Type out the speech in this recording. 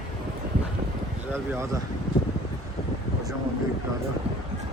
Güzel bir ada. Kocaman büyük bir ada.